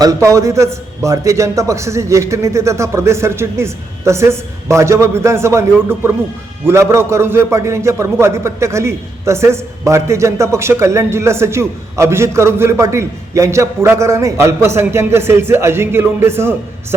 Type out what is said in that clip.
अल्पावधीतच भारतीय जनता पक्षाचे ज्येष्ठ नेते तथा प्रदेश सरचिटणीस तसेच भाजप विधानसभा निवडणूक प्रमुख गुलाबराव करंजुले पाटील यांच्या प्रमुख आधिपत्याखाली तसेच भारतीय जनता पक्ष कल्याण जिल्हा सचिव अभिजित करंजुले पाटील यांच्या पुढाकाराने अल्पसंख्याक सेलचे अजिंक्य लोंढेसह.